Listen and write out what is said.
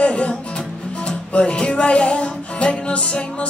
But here I am, making the same